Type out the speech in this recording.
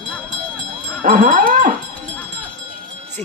ఆహా!